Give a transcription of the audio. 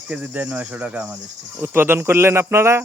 KG দেয় 900 টাকা আমাদেরকে। উৎপাদন করলেন আপনারা।